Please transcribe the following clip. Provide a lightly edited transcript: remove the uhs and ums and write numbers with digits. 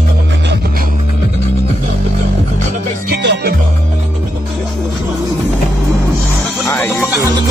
Alright, YouTube.